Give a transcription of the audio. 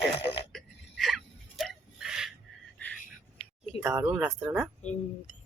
কি দারুণ রাস্তাটা না?